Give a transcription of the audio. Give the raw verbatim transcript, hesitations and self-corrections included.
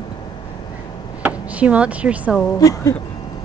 She wants your soul.